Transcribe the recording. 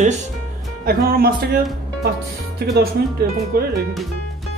শেষ। এখন আমরা মাছটাকে 5 থেকে 10 মিনিট এরকম করে রেখে দিব।